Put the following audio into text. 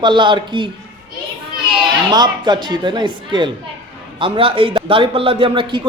পাল্লা আর কি মাপকাঠি, তাই না? স্কেল। আমরা এই দাঁড়িপাল্লা দিয়ে আমরা কি